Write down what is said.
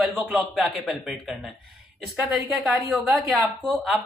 12 o'clock पे आके palpate करना है। इसका तरीका कार ये होगा कि आपको आप